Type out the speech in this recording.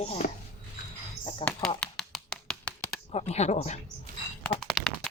ค่ะ แล้วก็เคาะ เคาะนี่ฮากออกนะ เคาะ